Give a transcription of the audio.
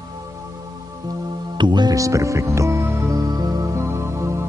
Tú eres perfecto.